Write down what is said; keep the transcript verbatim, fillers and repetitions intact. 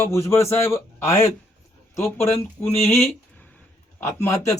भुजबळ साहेब आहेत तोपर्यंत कुणीही आत्महत्या.